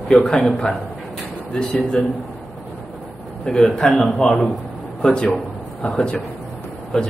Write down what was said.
给我看一个盘，这先生那个贪狼化禄，喝酒，他喝酒，喝酒。